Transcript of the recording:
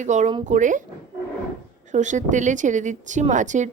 গরম করে সর্ষের তেলে ছেড়ে দিচ্ছি মাছের।